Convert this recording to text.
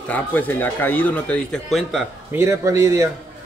Está, pues se le ha caído, no te diste cuenta. Mire pues, Lidia.